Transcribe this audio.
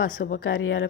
శుభకార్యాలు.